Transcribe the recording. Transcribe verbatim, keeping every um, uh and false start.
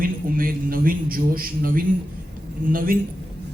उमेद, नवीन जोश, नवीन नवीन.